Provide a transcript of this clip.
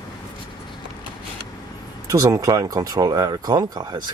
Tucson Climate Control aircon, car has